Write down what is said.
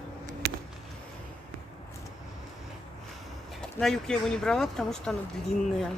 На юг я его не брала, потому что оно длинное.